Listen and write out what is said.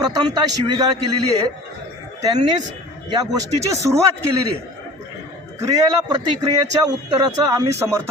प्रथमतः शिवीगाळ केलेली आहे, त्यांनीच या गोष्टीची सुरुवात केलेली आहे. क्रियेला प्रतिक्रियेच्या उत्तराचं आम्ही समर्थन.